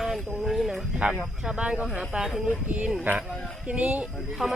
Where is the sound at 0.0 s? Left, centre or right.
Centre.